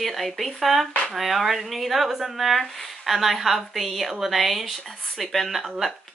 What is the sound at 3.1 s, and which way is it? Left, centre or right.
A woman's voice, centre.